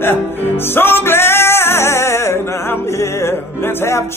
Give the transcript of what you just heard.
So glad I'm here. Let's have